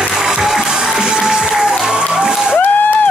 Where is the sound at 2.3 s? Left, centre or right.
Right.